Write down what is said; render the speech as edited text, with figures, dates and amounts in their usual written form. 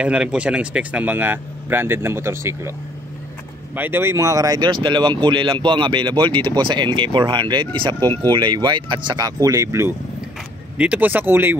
Na rin po siya ng specs ng mga branded na motorsiklo. By the way mga ka-riders, dalawang kulay lang po ang available dito po sa NK400. Isa pong kulay white at saka kulay blue. Dito po sa kulay